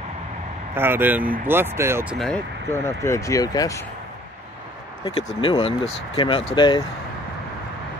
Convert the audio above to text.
Out in Bluffdale tonight, going after a geocache. I think it's a new one, just came out today.